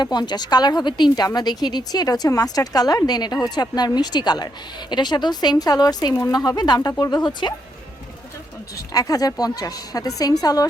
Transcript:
50। Colour হবে তিনটা, আমরা দেখিয়ে দিচ্ছি। এটা হচ্ছে মাস্টার্ড কালার, দেন এটা হচ্ছে আপনার মিষ্টি কালার। এটার সাথেও সেম সালোয়ার, সেম ওড়না হবে। দামটা পড়বে হচ্ছে 1050। সাথে সেম সালোয়ার।